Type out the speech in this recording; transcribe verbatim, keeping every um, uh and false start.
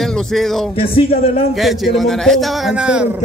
Bien lucido. Que siga adelante. Qué chingonera. Esta va a ganar.